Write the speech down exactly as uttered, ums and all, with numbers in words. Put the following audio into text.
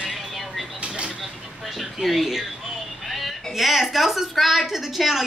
Period. Yes, go subscribe to the channel.